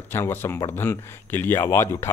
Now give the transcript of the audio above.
व संवर्धन के लिए आवाज़ उठा।